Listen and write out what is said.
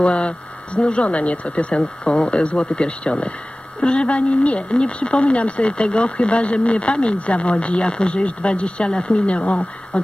Była znużona nieco piosenką Złoty Pierścionek. Proszę pani, nie przypominam sobie tego, chyba że mnie pamięć zawodzi, jako że już 20 lat minęło od